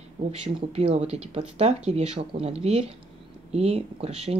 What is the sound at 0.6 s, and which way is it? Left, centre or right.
Speech, right.